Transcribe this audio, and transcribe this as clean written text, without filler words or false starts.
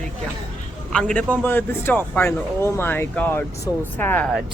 അങ്ങോട്ട് പോകുമ്പോൾ ഇത് സ്റ്റോപ്പായിരുന്നു. Oh my God, so sad.